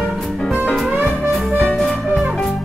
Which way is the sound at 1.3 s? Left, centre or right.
Centre.